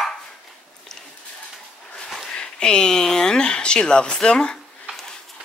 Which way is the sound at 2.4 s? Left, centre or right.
Left.